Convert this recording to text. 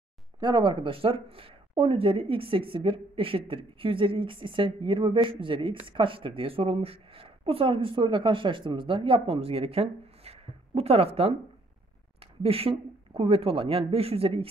Merhaba arkadaşlar. 10 üzeri x eksi 1 eşittir 2 üzeri x ise 25 üzeri x kaçtır diye sorulmuş. Bu tarz bir soruyla karşılaştığımızda yapmamız gereken bu taraftan 5'in kuvveti olan, yani 5 üzeri.